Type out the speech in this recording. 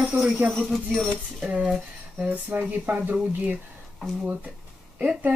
Который я буду делать своей подруге. Вот. Это